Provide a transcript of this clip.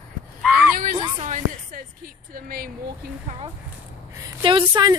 And there is a sign that says keep to the main walking path. There was a sign that